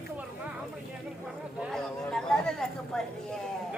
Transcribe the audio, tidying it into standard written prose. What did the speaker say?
வருமா? ஆம்பளைங்க எங்களுக்கு வராது. நல்லாவே வெக்கப்படுறியே.